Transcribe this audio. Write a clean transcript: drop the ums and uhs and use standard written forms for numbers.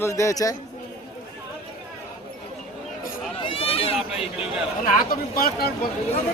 द्यायचे आहे.